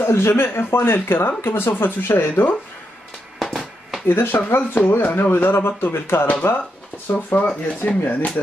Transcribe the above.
الجميع إخواني الكرام، كما سوف تشاهدون إذا شغلته يعني وإذا ربطته بالكهرباء سوف يتم يعني.